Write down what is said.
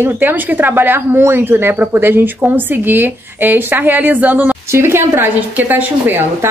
Temos que trabalhar muito, né, pra poder a gente conseguir estar realizando. Tive que entrar, gente, porque tá chovendo, tá?